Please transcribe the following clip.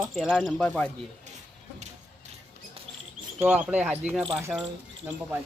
પહેલાં નંબર પાડી દઈએ. તો આપણે હાર્દિકના પાછળ નંબર પાડી.